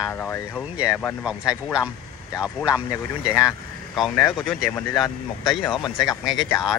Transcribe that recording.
Rồi hướng về bên vòng xoay Phú Lâm, chợ Phú Lâm nha cô chú anh chị ha. Còn nếu cô chú anh chị mình đi lên một tí nữa mình sẽ gặp ngay cái chợ.